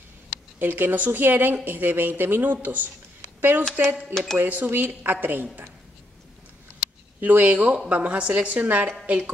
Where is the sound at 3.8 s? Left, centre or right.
Right.